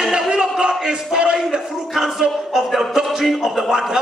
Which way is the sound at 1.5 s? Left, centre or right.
Centre.